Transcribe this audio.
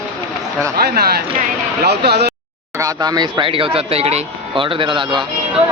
चला. काय नाही लावतो आता. बघा, आता आम्ही स्प्राईट घेऊ जातो इकडे, ऑर्डर देतात दादवा.